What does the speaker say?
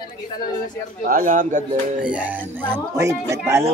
Paalam, God bless. Ayan, ayan. Uy, paalam.